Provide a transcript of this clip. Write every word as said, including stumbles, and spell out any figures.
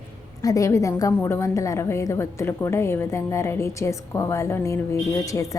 అదేవిధంగా మూడు వందల అరవై ఐదు ఒత్తులు కూడా ఏ విధంగా రెడీ చేసుకోవాలో నేను వీడియో చేశాను.